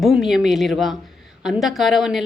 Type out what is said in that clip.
ಭೂಮಿಯ ಮೇಲಿರುವ ಅಂಧಕಾರವನ್ನೆಲ್ಲ.